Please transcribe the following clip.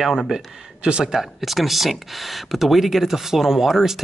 Down a bit, just like that. It's going to sink. But the way to get it to float on water is to